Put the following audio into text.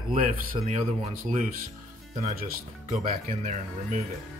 Lifts and the other one's loose, then I just go back in there and remove it.